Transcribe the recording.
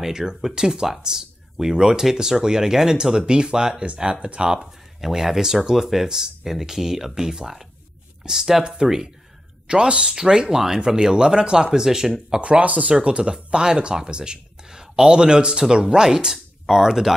Major with two flats. We rotate the circle yet again until the B flat is at the top, and we have a circle of fifths in the key of B flat. Step 3. Draw a straight line from the 11 o'clock position across the circle to the 5 o'clock position. All the notes to the right are the